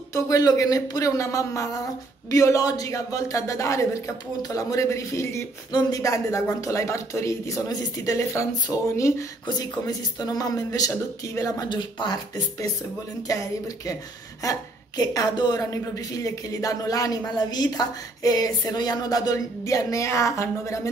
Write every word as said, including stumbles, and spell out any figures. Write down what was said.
Tutto quello che neppure una mamma biologica a volte ha da dare, perché appunto l'amore per i figli non dipende da quanto l'hai partoriti, sono esistite le franzoni, così come esistono mamme invece adottive, la maggior parte spesso e volentieri, perché eh, che adorano i propri figli e che gli danno l'anima, la vita, e se non gli hanno dato il D N A hanno veramente